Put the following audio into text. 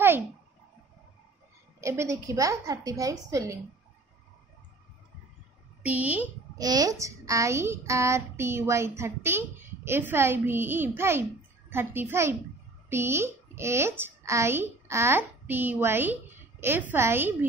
5। ଏବେ ଦେଖିବା 35 spelling. THIRTY 30, FIVE 5, 35। THIRTY FIVE।